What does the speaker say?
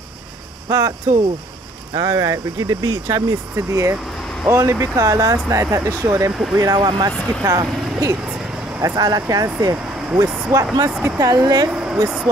Part 2. Alright, we give the beach a miss today. Only because last night at the show, them put we in our mosquito pit. That's all I can say. We swat mosquito left, we swat.